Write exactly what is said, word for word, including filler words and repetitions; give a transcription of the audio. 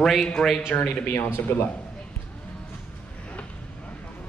Great, great journey to be on, so good luck.